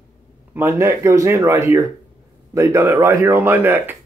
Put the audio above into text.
My neck goes in right here. They done it right here on my neck.